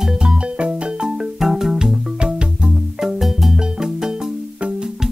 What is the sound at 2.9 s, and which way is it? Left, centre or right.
Marimba, centre.